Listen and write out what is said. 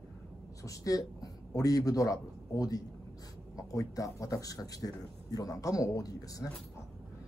そしてオリーブドラブ OD、こういった私が着てる色なんかも OD ですね。